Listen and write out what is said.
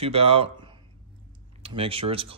Tube out, make sure it's